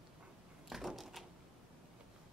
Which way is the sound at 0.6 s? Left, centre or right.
Centre.